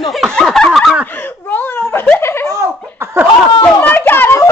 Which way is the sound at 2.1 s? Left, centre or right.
Left.